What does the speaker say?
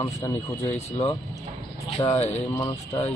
মানুষটা নিখোঁজ হয়েছিল। তা এই মানুষটা।